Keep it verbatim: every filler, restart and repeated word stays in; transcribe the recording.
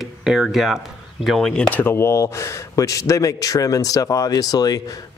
Air gap going into the wall, which they make trim and stuff, obviously.